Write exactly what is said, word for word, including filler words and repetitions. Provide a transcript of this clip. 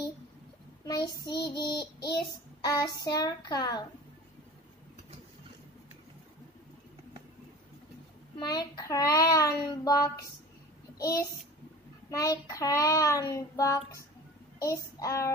My C D is a circle. My crayon box is my crayon box is a